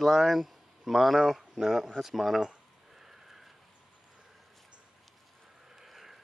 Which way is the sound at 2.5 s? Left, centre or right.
Centre.